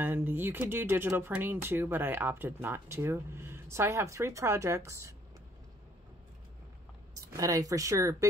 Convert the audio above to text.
And you could do digital printing too, but I opted not to. So I have three projects that I for sure,